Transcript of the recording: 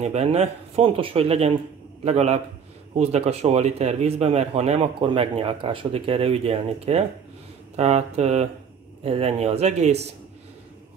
Benne. Fontos, hogy legyen legalább 20 deka só a liter vízbe, mert ha nem, akkor megnyálkásodik, erre ügyelni kell. Tehát ez ennyi az egész.